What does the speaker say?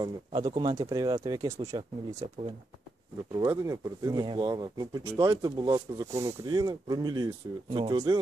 А документи перевіряти в яких случаях міліція повинна? Для проведення оперативних Ні. планів. Ну почитайте, будь ласка, закон України про міліцію. Ну. Статтю 1.